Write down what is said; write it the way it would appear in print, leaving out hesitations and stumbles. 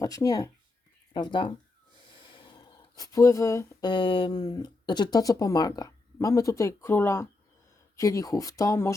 Spać nie, prawda? Wpływy, znaczy to, co pomaga. Mamy tutaj króla kielichów. To może